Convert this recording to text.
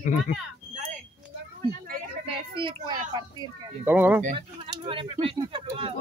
Usted sí puede partir. ¿Cómo, cómo?